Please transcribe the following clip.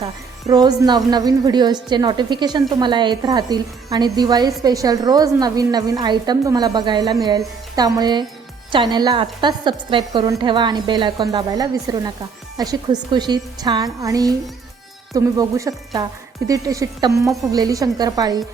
रोज नवनवीन व्हिडिओजचे नोटिफिकेशन तुम्हाला येत राहतील आणि दिवाळी स्पेशल रोज नवीन नवीन आयटम तुम्हाला बघायला मिळेल. त्यामुळे चॅनलला आत्ताच सबस्क्राईब करून ठेवा आणि बेल आयकॉन दाबायला विसरू नका. अशी खुसखुशीत छान आणि तुम्ही बघू शकता किती अशी टम्म फुगलेली शंकरपाळी.